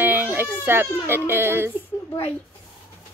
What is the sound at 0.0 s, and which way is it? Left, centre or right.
Baby cry, right.